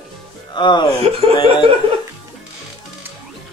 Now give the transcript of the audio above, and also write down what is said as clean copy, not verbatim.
Oh, man.